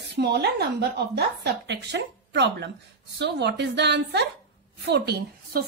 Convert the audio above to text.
Smaller number of the subtraction problem. So what is the answer? 14. So